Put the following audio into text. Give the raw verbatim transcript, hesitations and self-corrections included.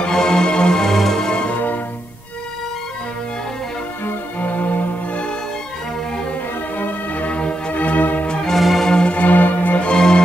(no speech)